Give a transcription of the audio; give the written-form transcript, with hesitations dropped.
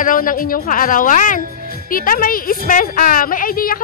Araw ng inyong kaarawan. Tita, may idea ka